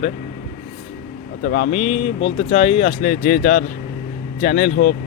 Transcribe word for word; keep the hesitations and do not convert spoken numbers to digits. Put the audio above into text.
অতএব আমি বলতে চাই আসলে যে যার চ্যানেল হোক।